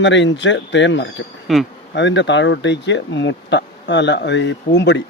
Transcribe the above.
1.5 inch തേൻ നിറയ്ക്കും. അതിന്റെ താഴോട്ടേക്ക് മുട്ട അല്ല ഈ പൂമ്പൊടി.